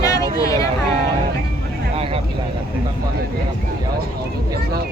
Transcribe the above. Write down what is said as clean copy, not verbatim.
หน้าเวทีนะคะ ได้ครับได้ครับพักผ่อนเลยนะครับ เดี๋ยวเตรียมรอบ